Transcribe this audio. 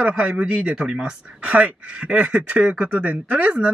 ら 5D で撮ります。はい。ということで、とりあえず